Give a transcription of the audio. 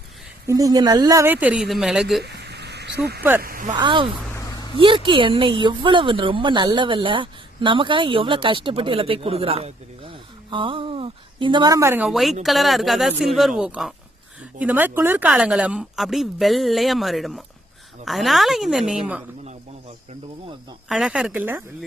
இந்த இங்க நல்லாவே தெரியுது மிளகு. சூப்பர். வாவ், இயற்கை எண்ணெய் எவ்வளவு ரொம்ப நல்லவல்ல, நமக்காக எவ்வளவு கஷ்டப்பட்டு எல்லாத்தையும் கொடுக்குறா. இந்த மரம் பாருங்க, ஒயிட் கலரா இருக்கு, அதான் சில்வர் ஓக்கம். இந்த மாதிரி குளிர்காலங்களை அப்படி வெள்ளையா மாறிடுமா, அதனால இந்த நேமா. நாங்கள் போன ரெண்டு பக்கம் அதுதான். அழகா இருக்குல்ல?